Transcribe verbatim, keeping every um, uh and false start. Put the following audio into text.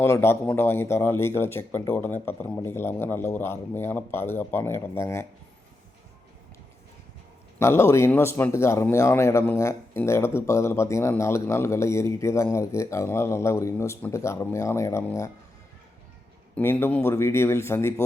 உங்களுக்கு டாக்குமெண்ட்டை வாங்கி தரோம். லீகலை செக் பண்ணிட்டு உடனே பத்திரம் பண்ணிக்கலாமுங்க. நல்ல ஒரு அருமையான பாதுகாப்பான இடம் தாங்க. நல்ல ஒரு இன்வெஸ்ட்மெண்ட்டுக்கு அருமையான இடமுங்க. இந்த இடத்துக்கு பக்கத்தில் பார்த்தீங்கன்னா நாளுக்கு நாள் விலை ஏறிக்கிட்டே தாங்க இருக்குது. அதனால் நல்ல ஒரு இன்வெஸ்ட்மெண்ட்டுக்கு அருமையான இடமுங்க. மீண்டும் ஒரு வீடியோவில் சந்திப்போம்.